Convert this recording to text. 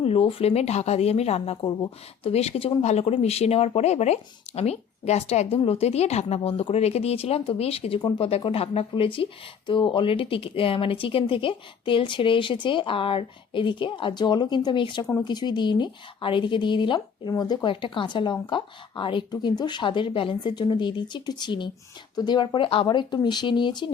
লো ফ্লেমে ঢাকা দিয়ে আমি রান্না করব। তো বেশ কিছুক্ষণ ভালো করে মিশিয়ে নেওয়ার পরে এবারে আমি গ্যাসটা একদম লোতে দিয়ে ঢাকনা বন্ধ করে রেখে দিয়েছিলাম। তো বেশ কিছুক্ষণ পর দেখো ঢাকনা খুলেছি, তো অলরেডি মানে চিকেন থেকে তেল ছেড়ে এসেছে। আর এদিকে আর জলও কিন্তু আমি এক্সট্রা কোনো কিছুই দিইনি। আর এদিকে দিয়ে দিলাম এর মধ্যে কয়েকটা কাঁচা লঙ্কা, আর একটু কিন্তু স্বাদের ব্যালেন্সের জন্য দিয়ে দিচ্ছি একটু চিনি। তো দেওয়ার পরে আবারও একটু মিশিয়ে নিয়েছি।